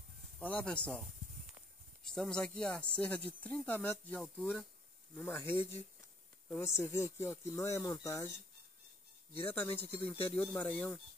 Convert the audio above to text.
Olá pessoal, estamos aqui a cerca de 30 metros de altura, numa rede, para você ver aqui, ó, que não é montagem, diretamente aqui do interior do Maranhão.